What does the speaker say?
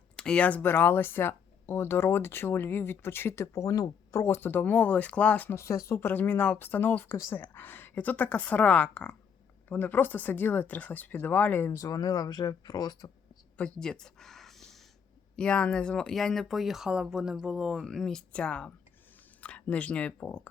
Я збиралася до родичів у Львів відпочити, ну, просто домовилась, класно, все супер, зміна обстановки, все. І тут така срака. Вони просто сиділи, тряслись в підвалі, їм дзвонила вже просто пиздець. Я не поїхала, бо не було місця нижньої полки.